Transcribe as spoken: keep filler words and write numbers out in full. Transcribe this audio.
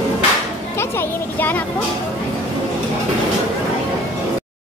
क्या चाहिए मेरी जान आपको?